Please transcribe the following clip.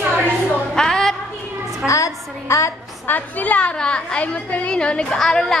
At si Lara ay matalino, nag-aaral.